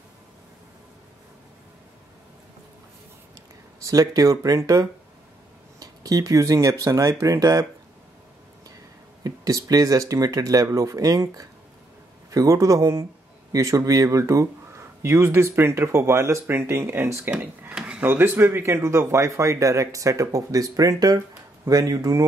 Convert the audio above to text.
Select your printer. Keep using Epson iPrint app. It displays estimated level of ink. If you go to the home, you should be able to use this printer for wireless printing and scanning. Now this way we can do the Wi-Fi direct setup of this printer when you do not